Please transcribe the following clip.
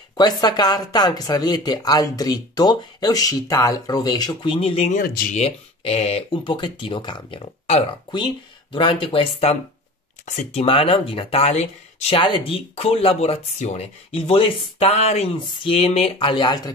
Questa carta, anche se la vedete al dritto, è uscita al rovescio, quindi le energie un pochettino cambiano. Allora, qui durante questa settimana di Natale c'è area di collaborazione, il voler stare insieme alle altre.